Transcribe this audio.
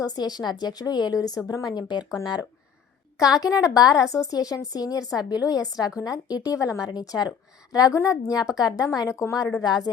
Association అధ్యక్షుడు ఏలూరి సుబ్రహ్మణ్యం పేర్కొన్నారు. Kakinada bar association senior సభ్యులు ఎస్ రఘునాథ్ ఇటీవల మరణించారు. రఘునాథ్ జ్ఞాపకార్థం ఆయన కుమారుడు.